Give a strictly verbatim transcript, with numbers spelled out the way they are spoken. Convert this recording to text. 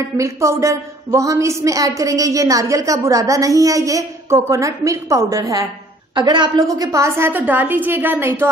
Milk powder वो हम इसमें ऐड करेंगे। ये नारियल का बुरादा नहीं है, ये coconut milk powder है। अगर आप लोगों के पास है तो डाल लीजिएगा, नहीं तो।